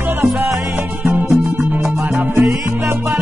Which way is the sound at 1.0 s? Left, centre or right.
Right.